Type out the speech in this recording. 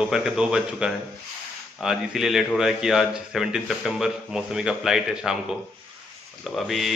दोपहर के 2 बज चुका है। आज इसीलिए लेट हो रहा है कि आज 17 सितंबर मौसमी का फ़्लाइट है शाम को, मतलब अभी।